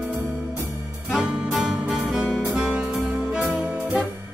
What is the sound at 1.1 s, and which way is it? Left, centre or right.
Music, centre.